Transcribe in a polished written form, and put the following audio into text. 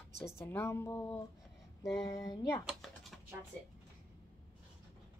This is the number. Then yeah, that's it.